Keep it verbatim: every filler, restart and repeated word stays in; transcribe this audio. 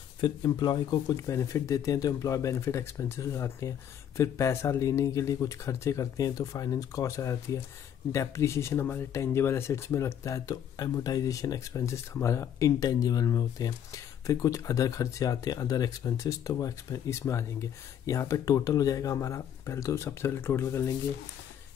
फिर एम्प्लॉय को कुछ बेनिफिट देते हैं तो employ benefit expenses हो जाते हैं। फिर पैसा लेने के लिए कुछ खर्चे करते हैं तो फाइनेंस कॉस्ट आ जाती है। डेप्रिसिएशन हमारे टेंजिबल एसेट्स में लगता है तो एमोर्टाइजेशन एक्सपेंसेस हमारा इंटेंजिबल में होते हैं। फिर कुछ अदर खर्चे आते हैं, अदर एक्सपेंसेस, तो वो एक्सपेंस इसमें आ जाएंगे। यहाँ पे टोटल हो जाएगा हमारा, पहले तो सबसे पहले टोटल कर लेंगे।